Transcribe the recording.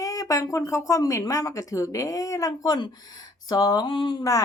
บางคนเขาคอมเมนต์มามันก็ถูกเด้ลางคน2 ล้าน